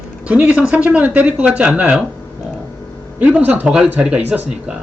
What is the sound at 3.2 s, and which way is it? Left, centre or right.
A woman's voice, centre.